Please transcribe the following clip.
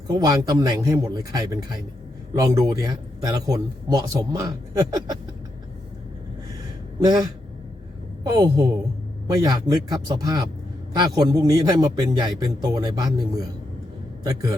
เขาวางตำแหน่งให้หมดเลยใครเป็นใครเนี่ยลองดูทีฮะแต่ละคนเหมาะสมมาก นะ โอ้โห ไม่อยากนึกครับสภาพ ถ้าคนพวกนี้ได้มาเป็นใหญ่เป็นโตในบ้านในเมือง จะเกิด